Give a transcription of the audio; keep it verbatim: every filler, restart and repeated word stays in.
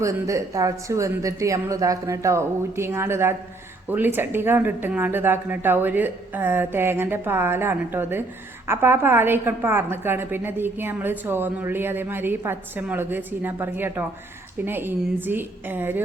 വെന്ത് തളച്ച് വെന്തിട്ട് നമ്മൾ ഇതാക്കണം കേട്ടോ. ഊറ്റിങ്ങാണ്ട് ഇതാ ഉരുളി ചട്ടിക്കാണ്ട് ഇട്ടുങ്ങാണ്ട് ഇതാക്കണം കേട്ടോ. ഒരു തേങ്ങന്റെ പാലാണ് കേട്ടോ അത്. അപ്പോൾ ആ പാലേക്കാണ് പാർന്നിക്കാണ്. പിന്നെ ഇതിലേക്ക് നമ്മൾ ചോന്നുള്ളി, അതേമാതിരി പച്ചമുളക്, ചീനപ്പറങ്കി കേട്ടോ, പിന്നെ ഇഞ്ചി ഒരു.